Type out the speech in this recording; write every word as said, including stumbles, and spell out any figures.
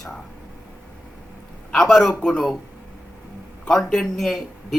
আবারও কোনো কন্টেন্ট নিয়ে।